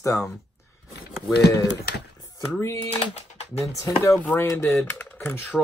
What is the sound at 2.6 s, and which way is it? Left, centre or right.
Speech, left.